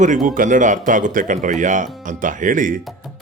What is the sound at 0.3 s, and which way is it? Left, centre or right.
Speech, right.